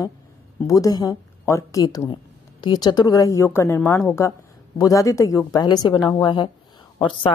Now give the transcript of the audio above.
बुध हैं और केतु हैं। तो ये चतुर्ग्रही योग का निर्माण होगा। बुधादित्य योग पहले से बना हुआ है और